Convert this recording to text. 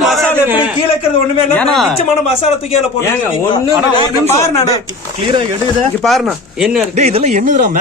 மசாலா எப்படி கீழ இருக்கிறது ஒண்ணுமே இல்ல, மிச்சமான மசாலா தூக்கி அதுல போட்டு ஏங்க, ஒண்ணும் கிடையாது. பாருண்ணா. கிளியரா எடுக்குதா? இங்க பாருண்ணா. என்ன இருக்கு? டேய், இதெல்லாம் என்னதுடா?